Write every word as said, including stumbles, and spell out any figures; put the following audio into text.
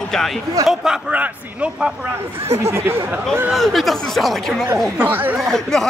Gatti. No paparazzi, no paparazzi. It doesn't sound like him at all. No, no.